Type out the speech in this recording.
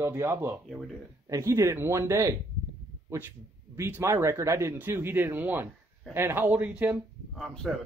El Diablo. Yeah, we did. And he did it in one day, which beats my record. I did in two. He did it in one. And how old are you, Tim? I'm 70.